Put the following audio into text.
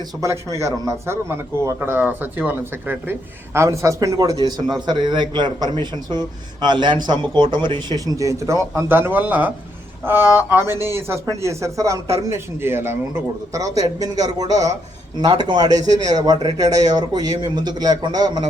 సుబ్బలక్ష్మి గారు ఉన్నారు సార్, మనకు అక్కడ సచివాలయం సెక్రటరీ. ఆమెను సస్పెండ్ కూడా చేస్తున్నారు sir. Irregular permissions, lands అమ్ముకోవటం, registration చేయించడం, దానివల్ల ఆమెని సస్పెండ్ చేశారు సార్. ఆమె టర్మినేషన్ చేయాలి, ఆమె ఉండకూడదు. తర్వాత అడ్మిన్ గారు కూడా నాటకం ఆడేసి వాడు రిటైర్డ్ అయ్యే వరకు ఏమీ ముందుకు లేకుండా మన.